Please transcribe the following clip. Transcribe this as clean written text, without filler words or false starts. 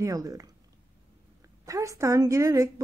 Alıyorum. Tersten girerek.